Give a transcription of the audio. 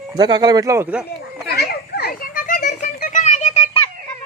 जा, काकाला भेटला बघ, जा. दर्शन काका, दर्शन काका, माझ्या.